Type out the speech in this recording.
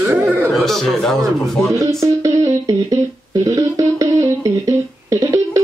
Real shit, that was a performance.